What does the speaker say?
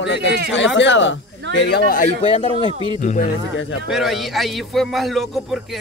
Lo que pasaba, que digamos, ahí puede andar un espíritu, puede decir que sea. Pero ahí fue más loco porque